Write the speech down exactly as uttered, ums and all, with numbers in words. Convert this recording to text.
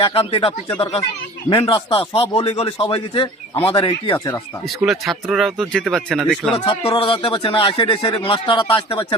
একান্তিটা পিচে দরকার। মেন রাস্তা সব অলি গলি সব হয়ে গেছে, আমাদের এইটি আছে রাস্তা। স্কুলের ছাত্ররাও তো যেতে পারছে না দেখলাম। স্কুলের ছাত্ররা যেতে পারছে না, আইসে এসে মাস্টাররা তো আসতে পারছে।